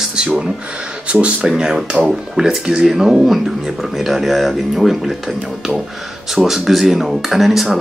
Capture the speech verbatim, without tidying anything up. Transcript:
ሲሆኑ ሶስተኛ የወጣው ሁለት ጊዜ ነው። እንዲሁም የብር ሜዳሊያ ያገኘው ወይም ሁለተኛ የወጣው ሶስት ጊዜ ነው። ቀነኒሳ።